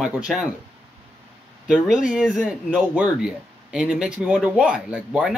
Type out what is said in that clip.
Michael Chandler. There really isn't no word yet. And it makes me wonder why. Like, why